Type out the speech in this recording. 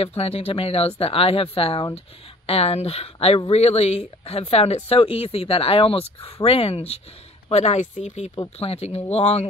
Of planting tomatoes that I have found, and I really have found it so easy that I almost cringe when I see people planting long,